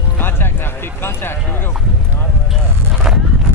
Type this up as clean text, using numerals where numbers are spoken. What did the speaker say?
Contact now, kid. Contact. Here we go.